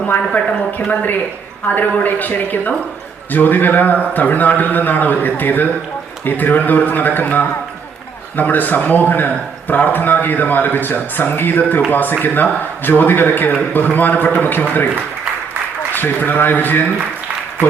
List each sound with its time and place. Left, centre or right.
0.3 s a woman's voice: left
15.9 s speech: left